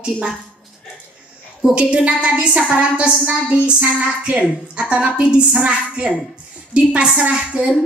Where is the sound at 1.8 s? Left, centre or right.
Right.